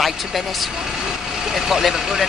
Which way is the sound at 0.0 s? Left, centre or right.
Centre.